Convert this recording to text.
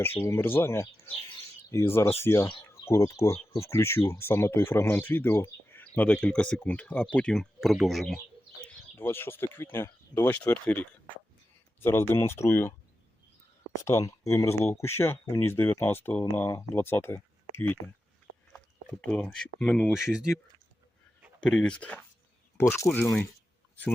Першого вимерзання. І зараз я коротко включу саме той фрагмент відео на декілька секунд, а потім продовжимо. 26 квітня, 24 рік. Зараз демонструю стан вимерзлого куща у ніч з 19 на 20 квітня. Тобто минуло 6 діб, приріст пошкоджений.